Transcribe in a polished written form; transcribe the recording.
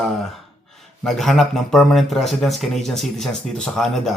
Naghanap ng permanent residence Canadian citizens dito sa Canada.